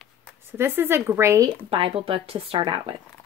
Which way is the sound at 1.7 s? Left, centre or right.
Right.